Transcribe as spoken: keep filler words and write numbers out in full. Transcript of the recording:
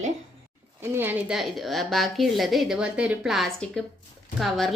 ഇനി ഞാനിത് ഇത് ബാക്കിയുള്ളത് ഇതുപോലത്തെ ഒരു പ്ലാസ്റ്റിക് കവറിൽ.